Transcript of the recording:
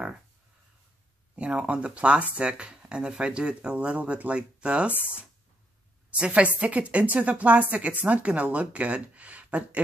You know, on the plastic. And if I do it a little bit like this, so if I stick it into the plastic, it's not going to look good. But